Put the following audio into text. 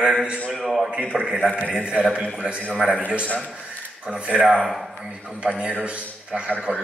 Mi sueldo aquí porque la experiencia de la película ha sido maravillosa. Conocer a mis compañeros, trabajar con